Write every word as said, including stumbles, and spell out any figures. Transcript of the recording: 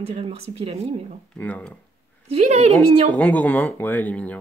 On dirait le marsupilami, mais bon. Non, non. Lui là, il est mignon. Rongourmand, ouais, il est mignon.